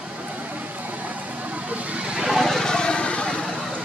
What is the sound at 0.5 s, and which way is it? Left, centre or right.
Vehicle, right.